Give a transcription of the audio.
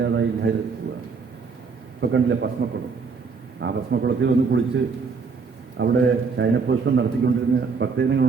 ഇല്ലാതായി പോവുക. ഇപ്പൊ കണ്ടില്ലേ ഭസ്മക്കുളം. ആ ഭസ്മക്കുളത്തിൽ വന്ന് കുളിച്ച് അവിടെ ശയനപ്രദക്ഷിണം നടത്തിക്കൊണ്ടിരുന്ന ഭക്തജനങ്ങൾ.